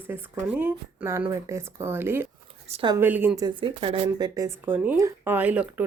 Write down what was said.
వేసేసుకొని నానబెట్టేసుకోవాలి. స్టవ్ వెలిగించేసి కడాయిని పెట్టేసుకొని ఆయిల్ ఒక 2